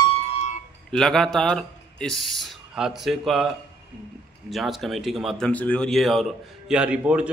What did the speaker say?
लगातार इस हादसे का जांच कमेटी के माध्यम से भी हो रही है और यह रिपोर्ट।